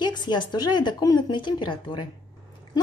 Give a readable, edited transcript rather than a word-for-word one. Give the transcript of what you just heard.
Кекс я остужаю до комнатной температуры.